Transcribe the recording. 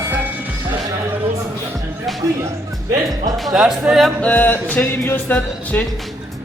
Derste yap, şey gibi göster, şey.